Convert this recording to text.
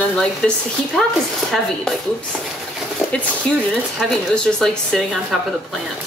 And like this heat pack is heavy, like oops. It's huge and it's heavy and it was just like sitting on top of the plant.